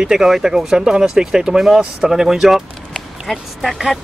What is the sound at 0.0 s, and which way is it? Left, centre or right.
Speech, centre.